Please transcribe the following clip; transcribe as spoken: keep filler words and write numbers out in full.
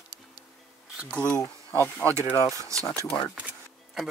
It's glue. I'll, I'll get it off. It's not too hard. And